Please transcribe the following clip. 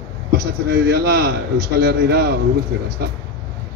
Pasatzen ari diala Euskal Herrira hurbiltzera, ezta?